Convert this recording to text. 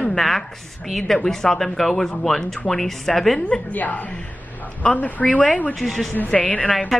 Max speed that we saw them go was 127 on the freeway, which is just insane. And I